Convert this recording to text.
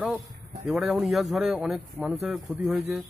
এবারে যেমন ইয়াস ঝড়ে অনেক মানুষের ক্ষতি হয়েছে।